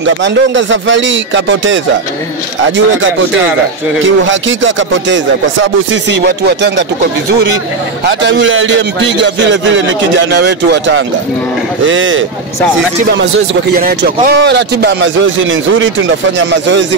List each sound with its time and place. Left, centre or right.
0.2 s speech: right
4.0 s speech: right
8.2 s speech: right
13.7 s speech: right